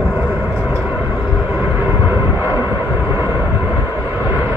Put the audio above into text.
(no speech)